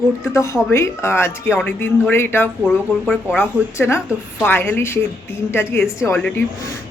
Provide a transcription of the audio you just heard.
করতে তো হবেই। আজকে অনেক দিন ধরে এটা করবো করবো করে করা হচ্ছে না, তো ফাইনালি সেই দিনটা আজকে এসছে। অলরেডি।